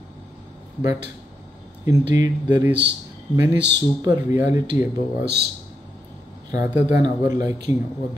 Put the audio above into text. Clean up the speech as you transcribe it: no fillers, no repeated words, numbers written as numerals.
But indeed there is many super reality above us, rather than our liking.